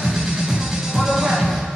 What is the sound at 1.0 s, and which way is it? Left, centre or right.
Music, centre.